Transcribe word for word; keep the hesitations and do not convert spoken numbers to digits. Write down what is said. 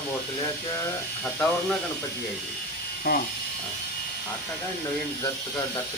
भोसल्याच्या हातावर ना गणपती यायचे. हां. आता काय नवीन दत्त दत्त.